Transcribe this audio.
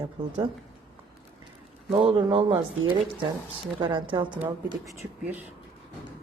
Yapıldı. Ne olur ne olmaz diyerekten işini garanti altına alıp bir de küçük bir